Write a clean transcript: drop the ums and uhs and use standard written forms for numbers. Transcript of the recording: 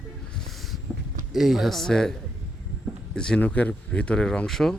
এই হচ্ছে ঝিনুকের ভিতরের অংশ।